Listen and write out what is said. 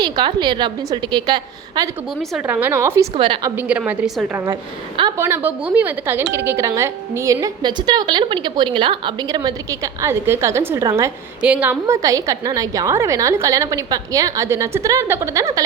என் காரில் ஏறுற அப்படின்னு சொல்லிட்டு கேட்க, அதுக்கு பூமி சொல்கிறாங்க, நான் ஆஃபீஸ்க்கு வரேன் அப்படிங்கிற மாதிரி சொல்கிறாங்க. அப்போ நம்ம பூமி வந்து ககன் கிட்ட கேட்குறாங்க, நீ என்ன நட்சத்திராவை கல்யாணம் பண்ணிக்க போறீங்களா அப்படிங்கிற மாதிரி கேட்க, அதுக்கு ககன் சொல்கிறாங்க, எங்கள் அம்மா கையை கட்டினா நான் யாரை வேணாலும் கல்யாணம் பண்ணிப்பேன், ஏன் அது நட்சத்திரம் இருந்தால் கூட தான் நான் கல்யாணம்.